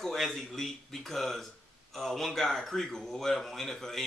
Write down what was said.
As elite because one guy, Kriegel or whatever on NFL.